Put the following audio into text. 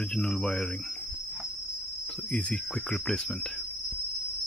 Original wiring. So easy, quick replacement.